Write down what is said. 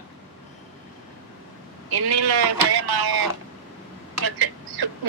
Ini loh, saya mau ngecek.